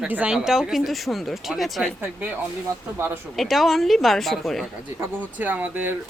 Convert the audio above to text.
ডিজাইনটাও কিন্তু সুন্দর, ঠিক আছে? প্রাইস থাকবে অনলি মাত্র 1200 করে। এটাও অনলি 1200 করে। টাকা, জি। খাবো হচ্ছে আমাদের।